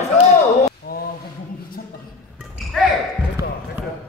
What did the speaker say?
아, 너무 미쳤다.